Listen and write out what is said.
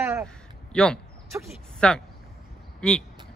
4、チョキ。 3、2。